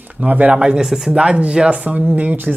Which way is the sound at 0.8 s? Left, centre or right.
Centre.